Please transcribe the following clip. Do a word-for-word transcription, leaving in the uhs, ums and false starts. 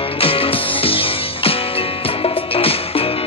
(no speech)